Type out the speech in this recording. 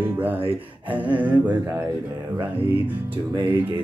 Right? Haven't I the right to make it?